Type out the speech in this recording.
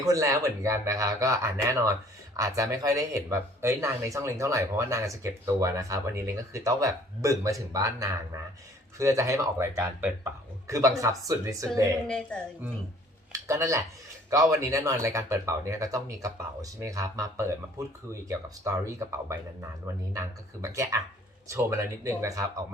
คุณแล้วเหมือนกันนะคะก็อ่านแน่นอนอาจจะไม่ค่อยได้เห็นแบบเอ้ยนางในช่องเล้งเท่าไหร่เพราะว่านางอาจจะเก็บตัวนะครับวันนี้เล้งก็คือต้องแบบบึ่งมาถึงบ้านนางนะ เพื่อจะให้มาออกรายการเปิดเป๋า คือบังคับสุดฤทธิ์สุดเดช เพิ่งได้เจอจริง ก็นั่นแหละ ก็วันนี้แน่นอนรายการเปิดเป๋าเนี่ยก็ต้องมีกระเป๋าใช่ไหมครับ มาเปิดมาพูดคุยเกี่ยวกับ story กระเป๋าใบนั้นๆ วันนี้นางก็คือมาแกะอ่ะโชว์มาแล้วนิดนึงนะครับออกมา